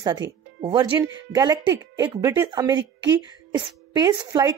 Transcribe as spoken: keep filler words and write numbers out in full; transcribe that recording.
थी। Virgin galactic एक British अमेरिकी स्पेस फ्लाइट।